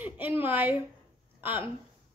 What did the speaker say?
In my